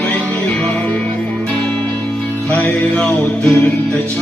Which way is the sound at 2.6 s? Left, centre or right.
Centre.